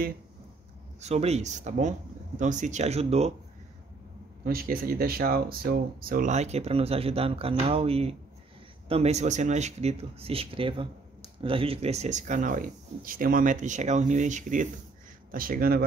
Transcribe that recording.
Sobre isso, tá bom? Então, se te ajudou, não esqueça de deixar o seu like aí para nos ajudar no canal e também, se você não é inscrito, se inscreva, nos ajude a crescer esse canal aí. A gente tem uma meta de chegar aos 1000 inscritos, tá chegando agora.